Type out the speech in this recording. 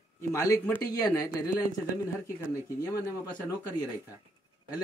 એ માલિક મટી ગયા ને એટલે રિલાયન્સે જમીન હરખી કરી નાખી, એમાં ને એમાં પાછા નોકરીએ રાખ્યા. એટલે.